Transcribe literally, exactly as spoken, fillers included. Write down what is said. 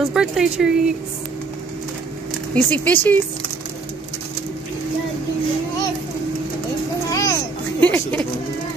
Those birthday treats. You see fishies?